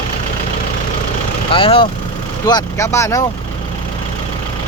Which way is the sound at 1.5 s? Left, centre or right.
Centre.